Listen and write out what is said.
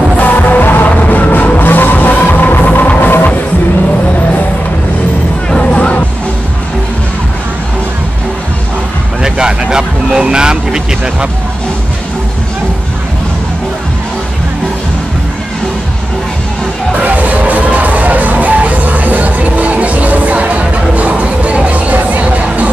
บรรยากาศนะครับอุโมงค์น้ำที่พิจิตรนะครับ